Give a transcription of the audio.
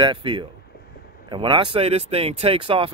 That feel. And when I say this thing takes off